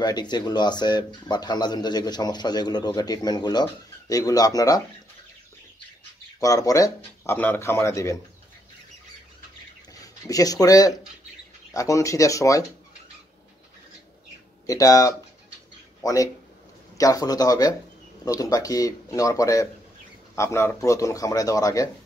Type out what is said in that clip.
Antibiotic যেগুলো আছে বা ঠান্ডাজনিত যেগুলো সমস্যা, যেগুলো রোগের ট্রিটমেন্টগুলো, এগুলো আপনারা করার পরে আপনার খামারে দেবেন। বিশেষ করে এখন শীতের সময় এটা অনেক কেয়ারফুল হতে হবে। নতুন পাখি নেওয়ার পরে আপনার পুরাতন খামারে দেওয়ার আগে।